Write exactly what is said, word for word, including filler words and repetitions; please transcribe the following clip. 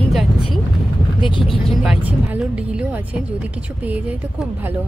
যাচ্ছি, দেখি কি কি পাইছি। ভালো ডিলও আছে, যদি কিছু পেয়ে যাই তো খুব ভালো।